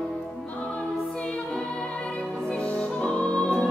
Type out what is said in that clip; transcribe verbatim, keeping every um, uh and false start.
Ma non sia veri così.